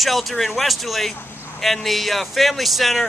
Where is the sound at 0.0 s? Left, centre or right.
Centre.